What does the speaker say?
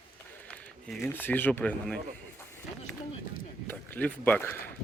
І він свіжо пригнаний. Так, ліфтбек.